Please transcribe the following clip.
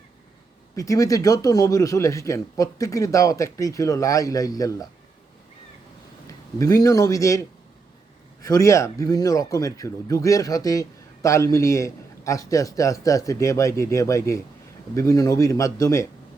পৃথিবীতে যত নবী রসুল এসেছেন, প্রত্যেকেরই দাওয়াত একটাই ছিল, লা ইলাহা ইল্লাল্লাহ। বিভিন্ন নবীদের শরিয়া বিভিন্ন রকমের ছিল। যুগের সাথে তাল মিলিয়ে আস্তে আস্তে আস্তে আস্তে, day by day, day by day বিভিন্ন নবীর মাধ্যমে।